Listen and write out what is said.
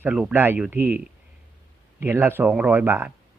สรุปได้อยู่ที่ เหรียญละ200 บาท